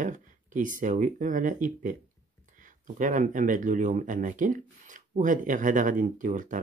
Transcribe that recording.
R كيساوي E على IP. Donc غير نبادلو ليهم الأماكن، وهاد R هذا غادي نديوه للطرف.